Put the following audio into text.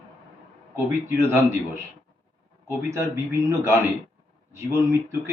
কবির তিরোধান দিবস। কবিতার বিভিন্ন গানে জীবন মৃত্যুকে।